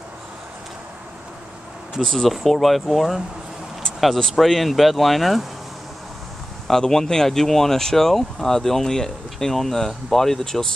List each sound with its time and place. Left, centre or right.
2.0 s speech: centre
4.4 s speech: centre
6.7 s speech: centre